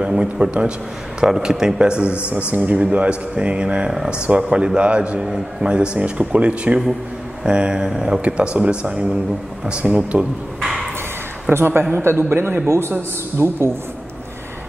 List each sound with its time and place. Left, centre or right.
0.0 s speech: centre
1.2 s a man's voice: centre
5.2 s a man's voice: centre
8.2 s speech: right
10.6 s a sound: centre
11.5 s a man's voice: right
12.6 s a man's voice: right
13.4 s a man's voice: right